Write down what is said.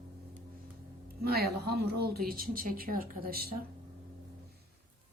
Mayalı hamur olduğu için çekiyor arkadaşlar.